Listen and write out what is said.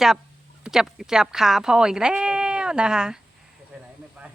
จับขาพ่ออีกแล้วนะคะ ไปไหนไม่ไป